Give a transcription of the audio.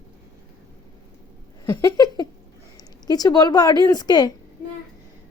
কিছু বলবো অডিয়েন্সকে? না।